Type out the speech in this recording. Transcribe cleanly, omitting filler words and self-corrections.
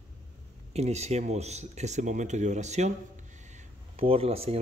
Iniciemos este momento de oración por la señal.